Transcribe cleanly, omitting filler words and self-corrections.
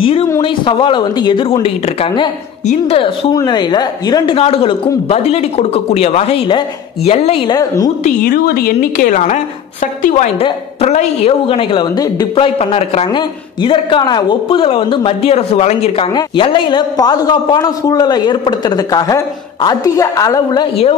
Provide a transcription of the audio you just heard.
இருமுனை சவாலை வந்து எதிர்கொண்டுகிட்டு இருக்காங்க. இந்த சூழ்நிலையில இரண்டு நாடுகளுக்கும் பதிலடி கொடுக்கக்கூடிய வகையில எல்லையில 120 எண்ணிக்கையிலான சக்தி வாய்ந்த பிரளய் ஏவுகணைகளை வந்து டிப்ளாய் பண்ண இருக்கிறாங்க. இதற்கான ஒப்புதலை வந்து மத்திய அரசு வழங்கியிருக்காங்க. எல்லையில பாதுகாப்பான சூழலை ஏற்படுத்துறதுக்காக அதிக அளவுல